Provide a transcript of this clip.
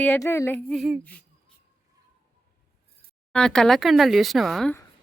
తీయట్లేదులే. కళాఖండాలు చూసినావా?